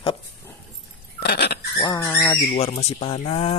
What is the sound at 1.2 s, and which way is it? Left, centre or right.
Goat, left.